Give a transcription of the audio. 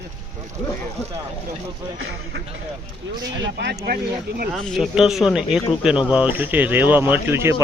1701 રૂપિયાનો ભાવ થયો છે. રેવા મરચું છે.